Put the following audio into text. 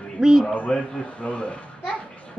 We Where's this soda?